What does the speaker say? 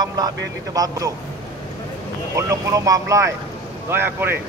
মামলা বেল নিতে বাধ্য, অন্য কোনো মামলায় দয়া করে।